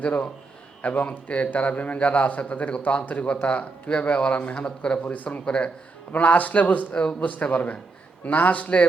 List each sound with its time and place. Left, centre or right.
0.0 s a man's voice: left
5.0 s a man's voice: left
5.5 s a man's voice: left
6.1 s a man's voice: left
6.9 s a man's voice: left
7.3 s a man's voice: left